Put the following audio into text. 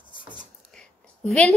Will